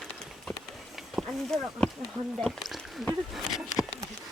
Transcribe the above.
안 들어갔어, 근데.